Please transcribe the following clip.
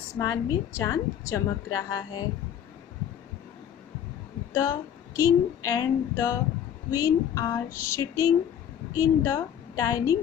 आसमान में चांद चमक रहा है। The king and the queen are sitting in the dining.